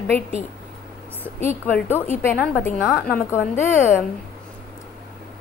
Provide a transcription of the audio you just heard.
By T equal to, இப்போ என்னன்னு பார்த்தீங்கன்னா நமக்கு வந்து.